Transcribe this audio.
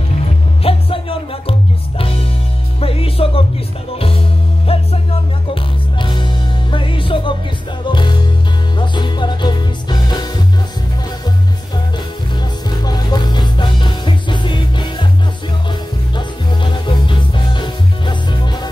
El Señor me ha conquistado, me hizo conquistador. El Señor me ha conquistado, me hizo conquistador. Nací para conquistar, nací para conquistar, nací para conquistar. Mississippi, las naciones, nacimos para conquistar, nacimos para